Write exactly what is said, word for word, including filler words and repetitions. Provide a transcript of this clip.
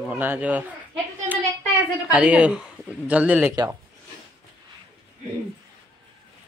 मोना जो अरे जल्दी लेके आओ।